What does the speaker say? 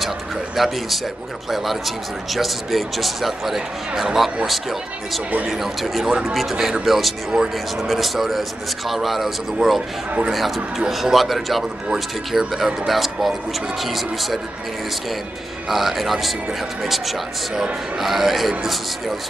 Out the credit. That being said, we're going to play a lot of teams that are just as big, just as athletic, and a lot more skilled. And so we're, in order to beat the Vanderbilts and the Oregons and the Minnesotas and the Colorados of the world, we're going to have to do a whole lot better job on the boards, take care of the basketball, which were the keys that we said at the beginning of this game. And obviously, we're going to have to make some shots. So, hey, this is, you know,